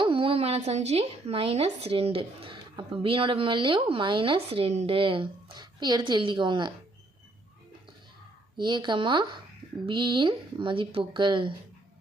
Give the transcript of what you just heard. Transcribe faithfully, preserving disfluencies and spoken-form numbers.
மூணு மைனஸ் அஞ்சு மைனஸ் ரெண்டு. அப்போ பினோட வேல்யூ மைனஸ் ரெண்டு. இப்போ எடுத்து எழுதிக்கோங்க. ஏ கமா பியின் மதிப்புகள்.